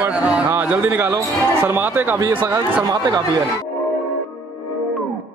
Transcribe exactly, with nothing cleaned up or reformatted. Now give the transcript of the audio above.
हाँ जल्दी निकालो, शर्माते काफ़ी है, शर्माते काफ़ी है।